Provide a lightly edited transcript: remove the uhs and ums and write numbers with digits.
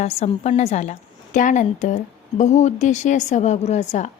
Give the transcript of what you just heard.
संपन्न झाला. त्यानंतर बहुउद्देशीय सभागृहाचा.